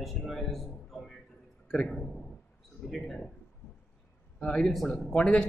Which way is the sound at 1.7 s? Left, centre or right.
Centre.